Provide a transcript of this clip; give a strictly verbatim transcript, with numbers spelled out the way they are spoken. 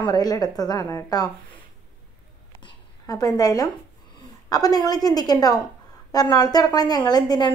ക്യാമറയിലെടുത്തതാണ് കേട്ടോ. അപ്പോൾ എന്തായാലും അപ്പോൾ നിങ്ങൾ ചിന്തിക്കണ്ടാവും, എറണാകുളത്ത് കിടക്കണ ഞങ്ങൾ എന്തിനാണ്.